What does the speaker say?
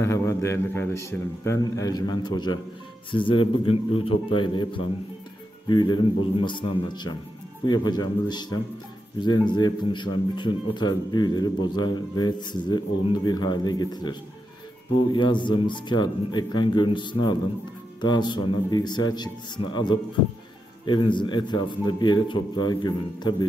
Merhaba değerli kardeşlerim, ben Ercüment Hoca. Sizlere bugün ölü toprağıyla yapılan büyülerin bozulmasını anlatacağım. Bu yapacağımız işlem üzerinize yapılmış olan bütün o tarz büyüleri bozar ve sizi olumlu bir hale getirir. Bu yazdığımız kağıdın ekran görüntüsünü alın. Daha sonra bilgisayar çıktısını alıp evinizin etrafında bir yere toprağa gömün. Tabii.